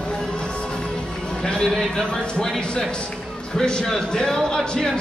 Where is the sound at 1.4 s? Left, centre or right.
Centre.